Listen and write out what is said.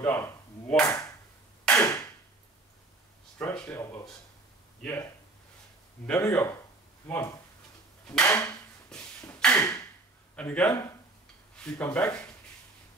Down. 1, 2. Stretch the elbows. Yeah. There we go. 1, 1, 2. And again, we come back.